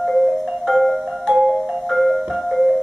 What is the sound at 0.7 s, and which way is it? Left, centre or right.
Marimba, centre.